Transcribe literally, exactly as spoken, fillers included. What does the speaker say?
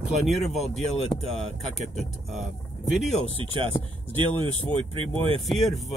Планировал делать, uh, как этот, uh, видео сейчас. Сделаю свой прямой эфир в.